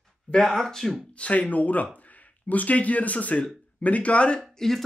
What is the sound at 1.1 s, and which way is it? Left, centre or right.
Speech, left.